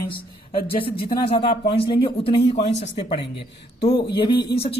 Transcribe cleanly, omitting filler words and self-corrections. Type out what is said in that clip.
जैसे जितना ज्यादा आप कॉइन्स लेंगे उतने ही कॉइन्स सस्ते पड़ेंगे। तो ये भी इन सब।